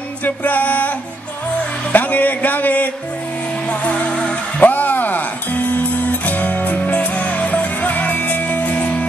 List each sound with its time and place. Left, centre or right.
0.2 s music: left
3.8 s music: left
4.6 s music: left